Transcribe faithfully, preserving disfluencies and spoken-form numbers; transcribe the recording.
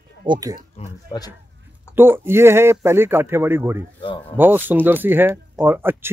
Okay, तो ये है पहली काठियावाड़ी घोड़ी, बहुत सुंदर सी है और अच्छी।